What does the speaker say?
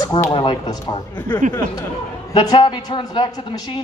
Squirrel, I like this part. The tabby turns back to the machine.